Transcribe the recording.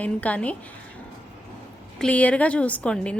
కానీ క్లియర్గా చూసుకోండి.